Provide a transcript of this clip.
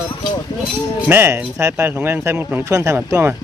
Mẹ, ntxhais pais hloov, ntxhais mus pleev tshuaj ntxhais mam tuaj mas.